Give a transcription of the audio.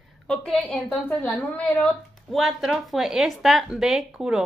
Ok, entonces la número 4 fue esta de Kuro.